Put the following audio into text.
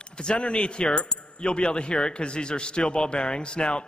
If it's underneath here, you'll be able to hear it because these are steel ball bearings. Now,